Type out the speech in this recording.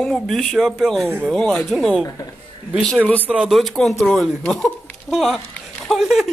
Como o bicho é apelão, velho. Vamos lá, de novo. O bicho é ilustrador de controle. Vamos lá. Olha aí.